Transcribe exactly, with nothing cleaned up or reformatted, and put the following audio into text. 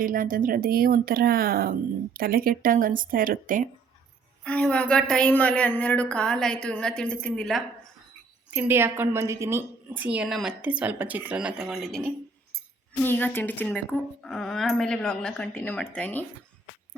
ಇಲ್ಲ ಅಂತಂದರೆ ಅದೇ ಒಂಥರ ತಲೆ ಕೆಟ್ಟಂಗೆ ಅನಿಸ್ತಾ ಇರುತ್ತೆ. ಇವಾಗ ಟೈಮಲ್ಲಿ ಹನ್ನೆರಡು ಕಾಲಾಯಿತು, ಇನ್ನೂ ತಿಂಡಿ ತಿಂದಿಲ್ಲ. ತಿಂಡಿ ಹಾಕ್ಕೊಂಡು ಬಂದಿದ್ದೀನಿ, ಸಿಹಿಯನ್ನು ಮತ್ತು ಸ್ವಲ್ಪ ಚಿತ್ರಾನ್ನ ತೊಗೊಂಡಿದ್ದೀನಿ. ಈಗ ತಿಂಡಿ ತಿನ್ನಬೇಕು, ಆಮೇಲೆ ವ್ಲಾಗ್ನ ಕಂಟಿನ್ಯೂ ಮಾಡ್ತಾಯಿನಿ.